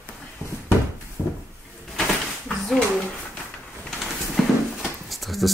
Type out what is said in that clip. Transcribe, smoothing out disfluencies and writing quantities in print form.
So. Ich dachte, das